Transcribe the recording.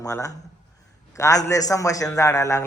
मला. का आज लय संभाषण झाडायला लागलं.